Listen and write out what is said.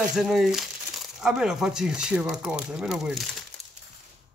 Se noi almeno facci uscire qualcosa, almeno quello.